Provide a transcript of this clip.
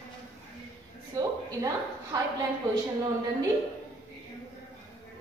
So ఇలా high Planck పొజిషన్లో ఉండండి.